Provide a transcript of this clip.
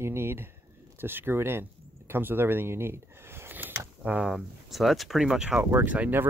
You need to screw it in. It comes with everything you need. So that's pretty much how it works. I never